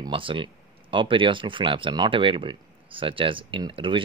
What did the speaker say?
Muscle or periosteal flaps are not available, such as in revision.